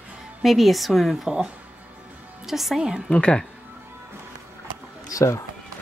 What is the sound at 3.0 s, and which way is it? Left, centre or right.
Speech, centre.